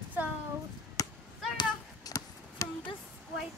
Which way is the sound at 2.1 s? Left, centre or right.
Left.